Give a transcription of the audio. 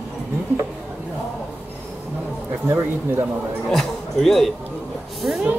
I've never eaten edamame, I guess. Really? Really?